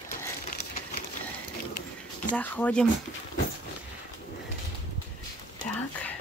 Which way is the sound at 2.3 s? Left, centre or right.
Centre.